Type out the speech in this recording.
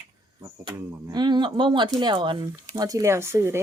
มัก 61 บ่แม่ บ่ งวดที่แล้ว งวดที่แล้วซื้อเด้